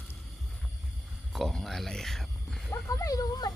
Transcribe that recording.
กล่องอะไรครับ แล้วก็ไม่รู้เหมือน